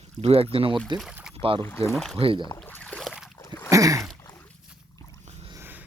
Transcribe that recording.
দু একদিনের মধ্যে পার যেন হয়ে যায়।